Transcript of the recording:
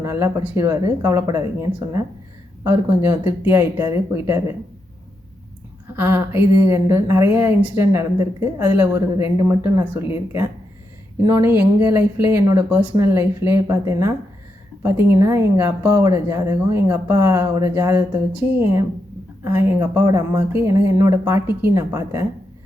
நல்லா படிச்சிடுவார், கவலைப்படாதீங்கன்னு சொன்னேன். அவர் கொஞ்சம் திருப்தி ஆகிட்டார், போயிட்டார். இது ரெண்டு நிறைய இன்சிடெண்ட் நடந்திருக்கு. அதில் ஒரு ரெண்டு மட்டும் நான் சொல்லியிருக்கேன். இன்னொன்று எங்கள் லைஃப்லேயே, என்னோடய பர்சனல் லைஃப்லேயே பார்த்தீங்கன்னா எங்கள் அப்பாவோட ஜாதகம், எங்கள் அப்பாவோட ஜாதகத்தை வச்சு எங்கள் அப்பாவோட அம்மாவுக்கு, எனக்கு என்னோடய பாட்டிக்கு நான் பார்த்தேன்.